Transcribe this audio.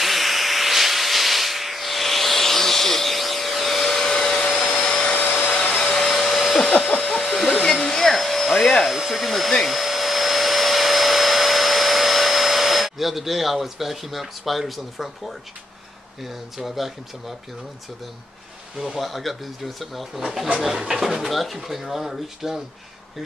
Let me see. Look in here. Oh yeah, let's look in the thing. The other day I was vacuuming up spiders on the front porch. And so I vacuumed some up, and so then a little while I got busy doing something else, and I came back, I turned the vacuum cleaner on, I reached down, and here's